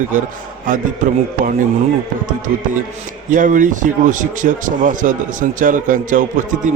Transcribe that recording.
आदी प्रमुख पाहुणे म्हणून उपस्थित होते. यावेळी शेकडो शिक्षक, सभासद, संचालकांच्या उपस्थिती.